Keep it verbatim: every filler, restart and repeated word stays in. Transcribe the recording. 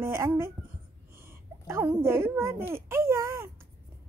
Nè ăn đi. Hung dữ quá đi. Ấy da.